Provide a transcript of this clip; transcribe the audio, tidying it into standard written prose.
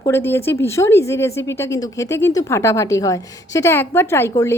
করে দিয়েছি। ভীষণ ইজি রেসিপিটা, কিন্তু খেতে কিন্তু ফাটাফাটি হয়, সেটা একবার ট্রাই করলেই।